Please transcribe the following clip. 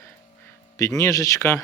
Підніжечка.